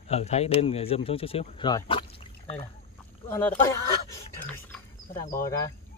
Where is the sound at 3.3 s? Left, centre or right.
Centre.